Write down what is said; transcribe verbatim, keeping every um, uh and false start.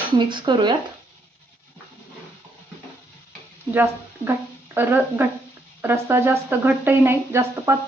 Mix करूयात. जास्त घट र घट रस्सा जास्त घट्टही नाही, जास्त पात.